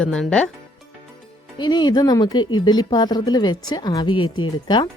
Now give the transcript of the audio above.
ഇനി ഇത് നമുക്ക് ഇഡലി പാത്രത്തിൽ വെച്ച് ആവി കയറ്റിയെടുക്കാം.